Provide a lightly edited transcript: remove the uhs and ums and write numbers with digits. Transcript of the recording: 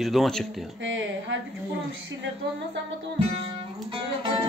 Biri dona çıktı ya. He, halbuki kurumuş şeyler donmaz ama donmuş. Evet.